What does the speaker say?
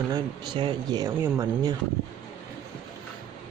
Nó sẽ dẻo và mịn nha.